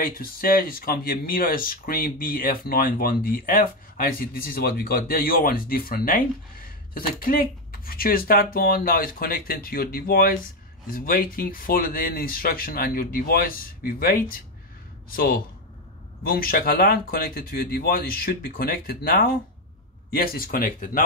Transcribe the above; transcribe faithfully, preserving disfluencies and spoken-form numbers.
To search, it's come here, mirror screen B F nine one D F. I see this is what we got there. Your one is different name. Just a click, choose that one. Now it's connected to your device. It's waiting, follow the instruction on your device. We wait. So boom shakalan, connected to your device. It should be connected now. Yes, it's connected now.